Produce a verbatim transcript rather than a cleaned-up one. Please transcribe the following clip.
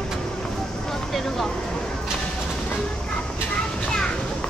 座ってるわ。